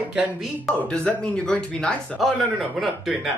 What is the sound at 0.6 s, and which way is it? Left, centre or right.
Speech, centre.